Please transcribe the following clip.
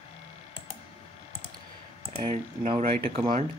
And now write a command.